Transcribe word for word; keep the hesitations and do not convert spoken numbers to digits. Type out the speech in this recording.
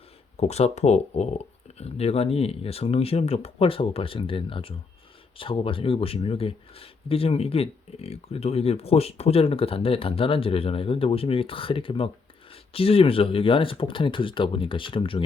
곡사포 어, 뇌관이 성능 실험 중 폭발 사고 발생된 아주 사고 발생. 여기 보시면 여기 이게 지금 이게 그래도 이게 포, 포재료니까 단단히 단단한 재료잖아요. 그런데 보시면 이게 다 이렇게 막 찢어지면서 여기 안에서 폭탄이 터졌다 보니까 실험 중에.